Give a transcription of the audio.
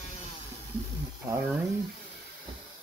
Powder room.